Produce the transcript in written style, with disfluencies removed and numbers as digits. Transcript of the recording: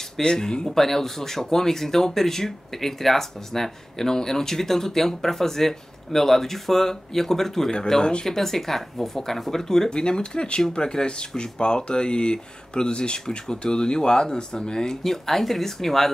XP, o painel do Social Comics, então eu perdi, entre aspas, né? Eu não tive tanto tempo pra fazer meu lado de fã e a cobertura. Então, o que eu pensei, cara, vou focar na cobertura. O Vini é muito criativo pra criar esse tipo de pauta e produzir esse tipo de conteúdo. Neal Adams também. A entrevista com o Neal Adams.